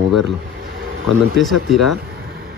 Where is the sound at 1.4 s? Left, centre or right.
Centre.